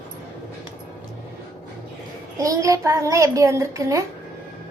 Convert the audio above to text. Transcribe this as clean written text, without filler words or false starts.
நீங்களே பாருங்க எப்படி வந்திருக்குன்னு.